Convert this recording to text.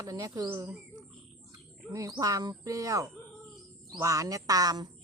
อันนี้คือ มีความเปรี้ยว หวานเนี่ยตาม